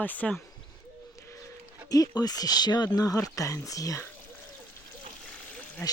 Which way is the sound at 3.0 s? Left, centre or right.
Left.